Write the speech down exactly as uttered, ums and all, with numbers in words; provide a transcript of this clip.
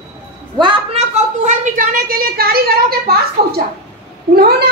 वह अपना कौतूहल मिटाने के लिए कारीगरों के पास पहुंचा। उन्होंने।